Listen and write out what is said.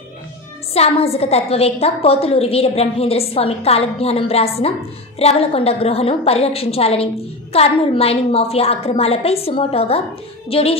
సామాజిక తత్వవేత్త పోతులూరి వీరబ్రహ్మేంద్ర స్వామి కాలజ్ఞానం వ్రాసిన Ravalakonda గృహను పరిరక్షించాలని, Kurnool mining mafia అక్రమాలపై సుమోటోగా judicial